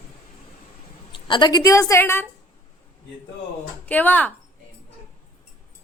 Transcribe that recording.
आता किती वाजता येणार? येतो. केव्हा?